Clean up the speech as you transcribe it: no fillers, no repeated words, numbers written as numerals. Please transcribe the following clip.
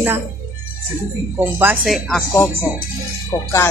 Con base a coco, cocada.